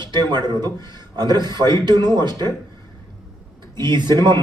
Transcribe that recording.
ಅಷ್ಟೇ ಮಾಡಿರೋದು. ಅಂದ್ರೆ ಫೈಟುನು ಅಷ್ಟೇ. ಈ ಸಿನಿಮಾ.